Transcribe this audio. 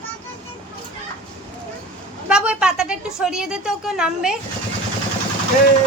বাবু, ওই পাতাটা একটু সরিয়ে দে তো, ওকে নামবে।